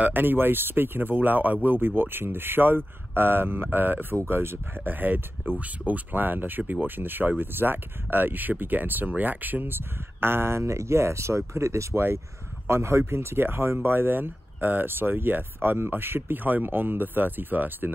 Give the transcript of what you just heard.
Anyways, speaking of All Out, I will be watching the show. If all goes ahead, all's planned, I should be watching the show with Zach. You should be getting some reactions. And yeah, so put it this way, I'm hoping to get home by then. So yeah, I should be home on the 31st in